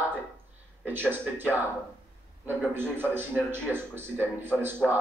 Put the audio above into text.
E ci aspettiamo. Noi abbiamo bisogno di fare sinergia su questi temi, di fare squadra.